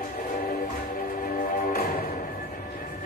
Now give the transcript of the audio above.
(no speech)